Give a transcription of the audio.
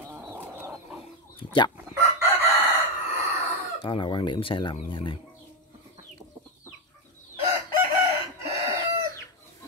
Chậm. Đó là quan điểm sai lầm nha anh em.